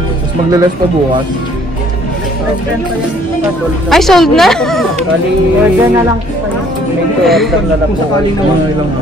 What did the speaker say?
Tapos magle-less pa bukas. Ay, sold na? Bali, order na lang. May order na lang po kayo. Mga ilang.